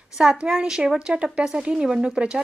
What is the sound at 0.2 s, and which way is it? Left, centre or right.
A woman's voice, centre.